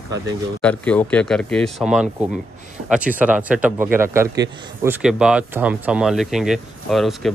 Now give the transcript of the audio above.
दिखा देंगे करके ओके करके सामान को अच्छी तरह सेटअप वगैरह करके उसके बाद हम सामान लिखेंगे और उसके।